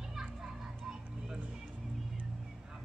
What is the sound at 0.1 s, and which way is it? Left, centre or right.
Children playing, centre.